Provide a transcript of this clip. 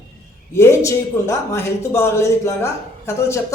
ఏం చేయకుండా మా హెల్త్ బాగలేదు ఇట్లాగా కథలు చెప్తా.